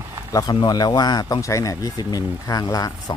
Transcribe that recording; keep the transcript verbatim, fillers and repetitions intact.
เราคำนวณแล้วว่าต้องใช้แหนบ ยี่สิบ มิลข้างละ